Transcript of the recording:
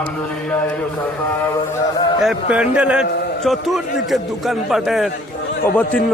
এই প্যান্ডেলের চতুর্দিকে দোকানপাটের অবতীর্ণ।